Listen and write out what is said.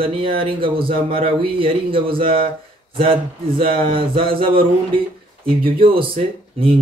Tanzania, ari ingabo za Malawi, ari ingabo z'Abarundi, ibyo byose ni.